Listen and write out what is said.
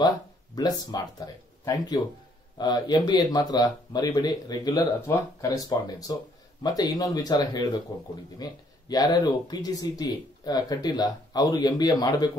Bless ಮಾಡ್ತಾರೆ. Thank you. MBA ಮಾತ್ರ ಮರಿಬೇಡಿ, ರೆಗ್ಯುಲರ್ ಅಥವಾ ಕರೆಸ್ಪಾಂಡೆನ್ಸ್. ಮತ್ತೆ ಇನ್ನೊಂದು ವಿಚಾರ ಹೇಳಬೇಕು ಅನ್ಕೊಂಡಿದ್ದೀನಿ. ಯಾರ್ಯಾರು PGCET ಕಟ್ಟಿಲ್ಲ ಅವರು MBA ಮಾಡಬೇಕು.